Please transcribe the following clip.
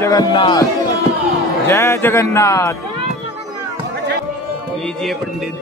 जगन्नाथ, जय जगन्नाथ। लीजिए पंडित।